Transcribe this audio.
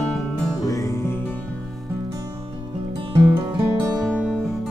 Way.